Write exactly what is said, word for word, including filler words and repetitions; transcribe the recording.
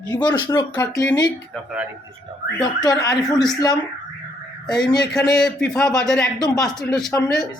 জীবন সুরক্ষা clinic, doctor Ariful Islam. Doctor Ariful Islam, এই নিয়ে এখানে পিফা বাজারে একদম বাস স্ট্যান্ডের সামনে।